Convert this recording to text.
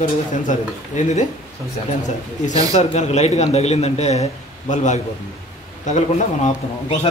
Censor ఇది. ఏంది ఇది? సెన్సార్. ఈ సెన్సార్ కనుక లైట్ కానీ తగిలిందంటే బల్బ్ ఆగిపోతుంది. తగలకుండా మనం ఆపుతున్నాం. ఇంకోసారి.